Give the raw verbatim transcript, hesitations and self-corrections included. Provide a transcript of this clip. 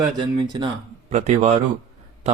జన్మించిన ప్రతివారు.